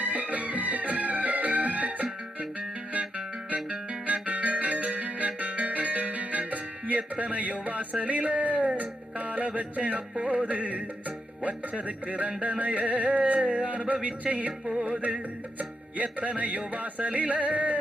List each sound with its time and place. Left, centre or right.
0.0 s music: right
8.0 s a sound: right
15.5 s music: right